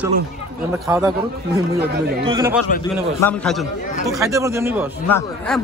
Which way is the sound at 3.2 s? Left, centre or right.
Centre.